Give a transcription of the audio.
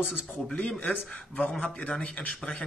Problem ist, warum habt ihr da nicht entsprechend